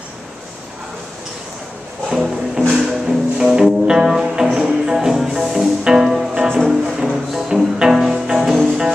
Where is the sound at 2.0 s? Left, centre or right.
Centre.